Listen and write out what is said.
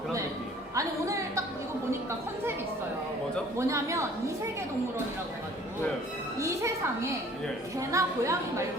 그런 느낌. 아니, 오늘 딱 이거 보니까 컨셉이 있어요. 뭐죠? 뭐냐면 이세계 동물원이라고 해가지고 네. 이 세상에 개나 고양이 말고.